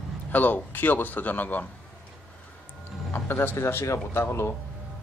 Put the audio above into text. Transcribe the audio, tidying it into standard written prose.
Hello, কী অবস্থা জনগণ? আপনাদের আজকে যা শেখাবো তা হলো